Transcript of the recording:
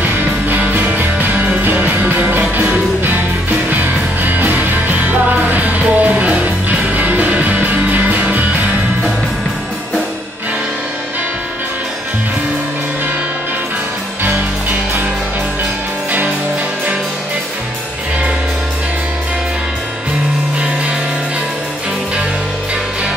(no speech)